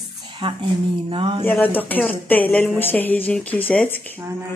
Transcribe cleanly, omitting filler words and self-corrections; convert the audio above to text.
صحة امينه. يلا دوقي وردي على المشاهدين كي جاتك.